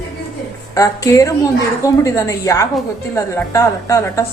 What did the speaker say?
ಆ ಕೇರಮ್ ಒಂದು ಹಿಡ್ಕೊಂಡ್ಬಿಟ್ಟಿದ್ದಾನೆ, ಯಾಕೋ ಗೊತ್ತಿಲ್ಲ, ಅದು ಲಟ ಲಟ ಲಟ.